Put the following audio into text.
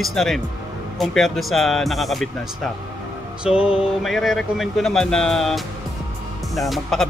Na rin compared sa nakakabit na stock. So, maire-recommend ko naman na magpakabit.